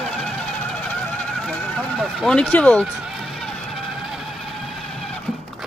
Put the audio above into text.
12 volt.